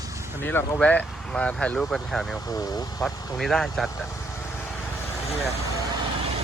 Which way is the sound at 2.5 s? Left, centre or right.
Centre.